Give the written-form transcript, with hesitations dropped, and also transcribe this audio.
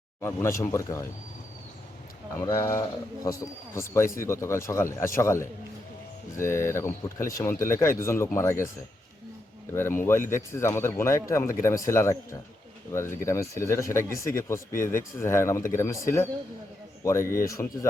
আমার বোনা সম্পর্কে হয়। আমরা খোঁজ পাইছি গতকাল সকালে, আজ সকালে, যে এরকম পুটখালি সীমান্ত এলাকায় দুজন লোক মারা গেছে। এবারে মোবাইলে দেখছি যে আমাদের বোনা একটা, আমাদের গ্রামের ছেলে আর একটা। এবারে যে গ্রামের ছেলে যেটা, সেটা গেছে, গিয়ে খোঁজ পেয়ে দেখছি যে হ্যাঁ, আমাদের গ্রামের ছেলে। পরে গিয়ে শুনছি যে।